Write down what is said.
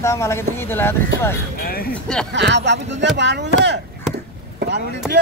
තාම මල ගෙදර ගිහින් ඉඳලා 45යි. අපි දුන්නේ බානුවද? බානුවද?